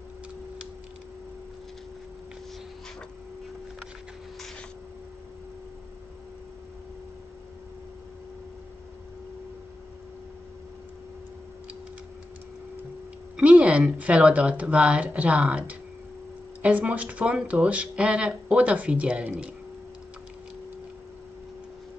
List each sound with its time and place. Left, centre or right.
13.4 s speech: centre